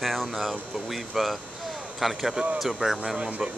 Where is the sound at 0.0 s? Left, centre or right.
Centre.